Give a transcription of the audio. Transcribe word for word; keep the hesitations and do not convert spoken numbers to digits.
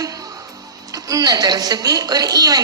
ഇന്നത്തെ റെസിപ്പി ഒരു ഈവനിങ്.